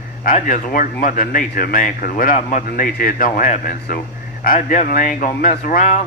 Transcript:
I just work Mother Nature, man, because without Mother Nature, it don't happen. So I definitely ain't gonna mess around.